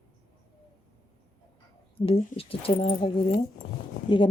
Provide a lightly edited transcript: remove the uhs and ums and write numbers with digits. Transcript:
ನೋಡಿ, ಎಷ್ಟು ಚೆನ್ನಾಗಾಗಿದೆ ಈಗ.